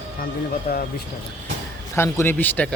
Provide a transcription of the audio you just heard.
থানকুনি পাতা 20 টাকা। থানকুনি 20 টাকা।